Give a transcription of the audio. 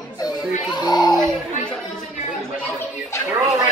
Peekaboo.